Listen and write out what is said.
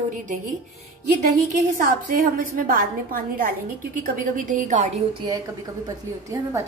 दही, ये दही के हिसाब से हम इसमें बाद में पानी डालेंगे क्योंकि कभी कभी दही गाढ़ी होती है, कभी कभी पतली होती है, हमें पता।